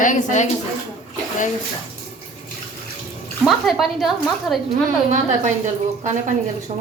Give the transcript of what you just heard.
হয়ে গেছে, হয়ে গেছে, হয়ে গেছে। মাথায় পানি ডাল, মাথার একটু ঠান্ডা হয়ে। মাথায় পানি ঢালবো, কানে পানি গেলে।